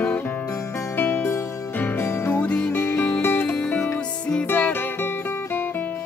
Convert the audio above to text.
Nudi ni vsi.